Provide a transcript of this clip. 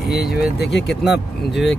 ये जो है देखिए कितना जो है।